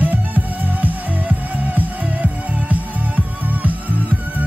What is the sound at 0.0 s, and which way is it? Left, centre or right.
Music, right.